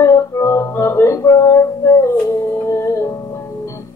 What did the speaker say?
Across my big brass bed.